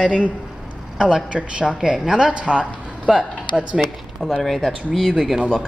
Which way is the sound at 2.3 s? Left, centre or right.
Right.